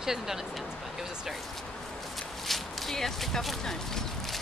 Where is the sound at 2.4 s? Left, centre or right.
Centre.